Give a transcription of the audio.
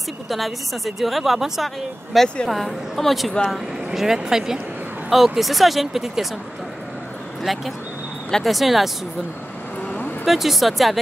Merci pour ton avis, on se dit au revoir, bonne soirée. Merci. Comment tu vas? Je vais très bien. Ok, ce soir j'ai une petite question pour toi. Laquelle? La question est la suivante. Peux-tu sortir avec